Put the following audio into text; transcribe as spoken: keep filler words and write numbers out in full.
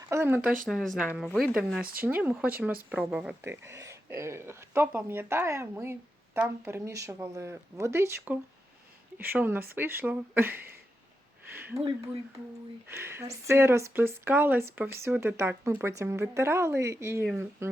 Але ми точно не знаємо, вийде в нас чи ні, ми хочемо спробувати. Е, Хто пам'ятає, ми там перемішували водичку, і що в нас вийшло? Буль-буль-буль. Все розплескалось повсюди. Так, ми потім витирали і.